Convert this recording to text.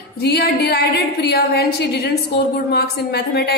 Riya derided Priya when she didn't score good marks in mathematics.